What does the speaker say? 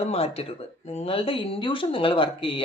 മാറ്റരുത്. നിങ്ങളുടെ ഇൻറ്റ്യൂഷൻ നിങ്ങൾ വർക്ക് ചെയ്യുക.